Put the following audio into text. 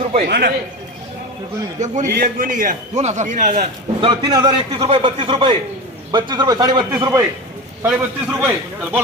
रुपये. एक गोणी. एक गोणी घ्या. 2000. 3000. चला, 3000, 31 रुपये, 32 रुपये, 32 रुपये, 32.5 रुपये, 32.5 रुपये. चला, बोला.